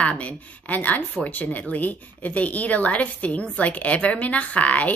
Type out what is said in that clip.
And unfortunately, if they eat a lot of things like ever minachai,